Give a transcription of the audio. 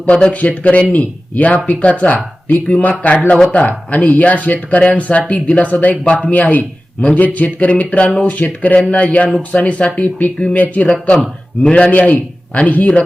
उत्पादक शेतकऱ्यांनी या पिकाचा पीक विमा काढला होता आणि या शेतकऱ्यांसाठी दिलासादायक बातमी आहे. म्हणजे शेतकरी मित्रांनो, शेतकऱ्यांना या नुकसानीसाठी पीक विम्याची रक्कम मिळाली आहे आणि ही रक्कम.